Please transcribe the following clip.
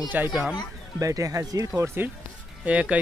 ऊंचाई पे हम बैठे हैं सिर्फ और सिर्फ एक।